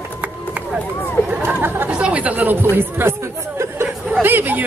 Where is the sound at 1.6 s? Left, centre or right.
Right.